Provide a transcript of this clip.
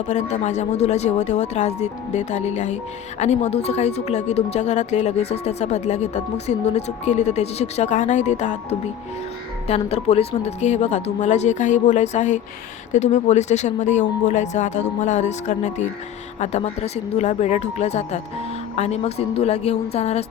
आतापर्यंत माझ्या मधूला जेव्हा तेव्हा त्रास देत देत आलेले आहे आणि मधूचं काही चुकलं की तुमच्या घरातले लगेचच त्याचा बदला घेतात. मग सिंधूने चूक केली तर त्याची शिक्षा का नाही देत आहात तुम्ही? त्यानंतर पोलीस म्हणतात की हे बघा, तुम्हाला जे काही बोलायचं आहे ते तुम्ही पोलीस स्टेशनमध्ये येऊन बोलायचं, आता तुम्हाला अरेस्ट करण्यात येईल. आता मात्र सिंधूला बेड्या ठोकल्या जातात आणि मग सिंधूला घेऊन जाणार.